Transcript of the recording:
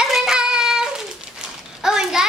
M&M. Oh my God.